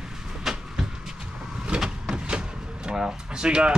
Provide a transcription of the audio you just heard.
Wow. So you got